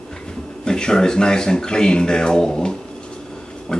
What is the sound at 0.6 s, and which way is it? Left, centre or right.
Speech, centre.